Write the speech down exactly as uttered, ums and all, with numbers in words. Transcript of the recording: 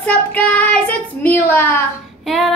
What's up, guys? It's Mila. And